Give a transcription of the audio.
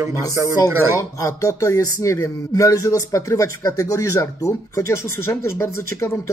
W całym kraju. A to jest, nie wiem, należy rozpatrywać w kategorii żartu, chociaż usłyszałem też bardzo ciekawą